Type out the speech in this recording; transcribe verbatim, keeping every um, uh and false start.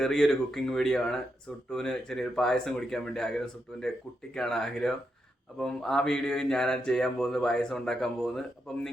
ചെറിയൊരു cooking video ആണ്. സുട്ടുവിന് ചെറിയൊരു പായസം കുടിക്കാൻ വേണ്ടി ആഗ്രഹം, സുട്ടുവിന്റെ കുട്ടിക്കാണ് ആഗ്രഹം. അപ്പം ആ വീഡിയോയും ഞാനാണ് ചെയ്യാൻ പോകുന്നത്, പായസം ഉണ്ടാക്കാൻ പോകുന്നത്. അപ്പം.